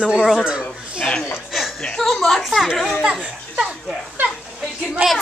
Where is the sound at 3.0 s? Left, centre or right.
Centre.